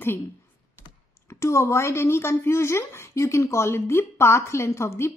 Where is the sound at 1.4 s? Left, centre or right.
Left.